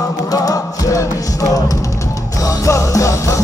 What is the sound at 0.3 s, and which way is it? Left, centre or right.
Music, left.